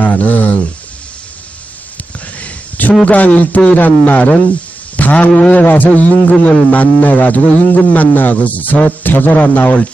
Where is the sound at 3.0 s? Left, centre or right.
Left.